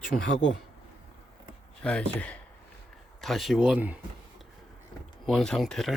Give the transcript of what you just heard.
대충 하고, 자, 이제 다시 원 상태를.